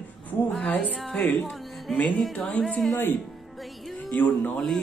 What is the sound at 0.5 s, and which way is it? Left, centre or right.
Music, centre.